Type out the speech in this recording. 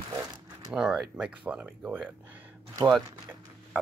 All right, make fun of me. Go ahead. But